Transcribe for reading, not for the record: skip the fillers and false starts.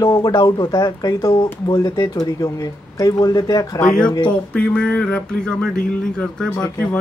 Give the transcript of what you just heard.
लोगों को डाउट होता है, कई तो बोल देते हैं चोरी के होंगे, कई बोल देते हैं खराब होंगे। कॉपी में रेप्लिका में डील नहीं करते। बाकी